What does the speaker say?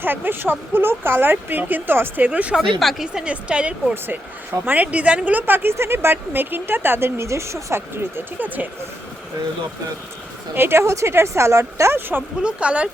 থাকবে। সবগুলো colour print কিন্তু অস্থির। এগুলো সবই পাকিস্তানি স্টাইলের কোর্সের, মানে ডিজাইনগুলো পাকিস্তানি, বাট মেকিংটা তাদের নিজস্ব ফ্যাক্টরিতে, ঠিক আছে? এটা হচ্ছে এটার স্যালাডটা। সবগুলো কালার।